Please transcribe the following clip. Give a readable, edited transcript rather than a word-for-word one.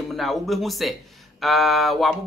Mu na wobɛhu sɛ wabobɔ.